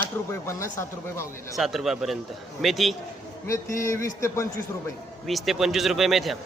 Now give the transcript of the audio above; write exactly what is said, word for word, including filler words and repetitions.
आठ रुपये पन्नास, सात रुपये भाव गेला. सात रुपयापर्यंत. मेथी? मेथी वीस ते पंचवीस रुपये. वीस ते पंचवीस रुपये मेथ्या.